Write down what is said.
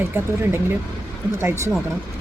കഴിക്കാത്തവരുണ്ടെങ്കിൽ ഒന്ന് കഴിച്ചു നോക്കണം.